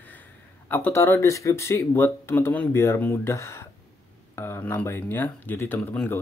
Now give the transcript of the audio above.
Aku taruh di deskripsi buat teman-teman biar mudah nambahinnya. Jadi teman-teman gak